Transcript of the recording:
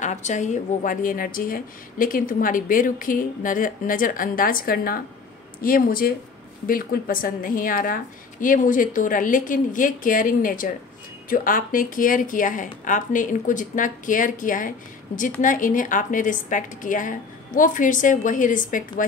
आप चाहिए, वो वाली एनर्जी है। लेकिन तुम्हारी बेरुखी, नज़रअंदाज करना, ये मुझे बिल्कुल पसंद नहीं आ रहा, ये मुझे तोड़ा। लेकिन ये केयरिंग नेचर जो आपने केयर किया है, आपने इनको जितना केयर किया है, जितना इन्हें आपने रिस्पेक्ट किया है, वो फिर से वही रिस्पेक्ट, वही।